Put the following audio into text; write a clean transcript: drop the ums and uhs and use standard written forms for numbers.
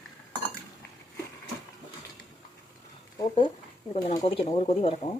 போட்டு இது கொஞ்சம் நான் கொதிக்கணும், ஒரு கொதி வரட்டும்.